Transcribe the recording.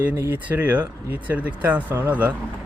Yitiriyor. Yitirdikten sonra da